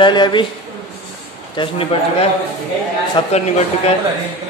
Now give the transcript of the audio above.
अभी टेस्ट निपट चुका है, सबका निपट चुका है।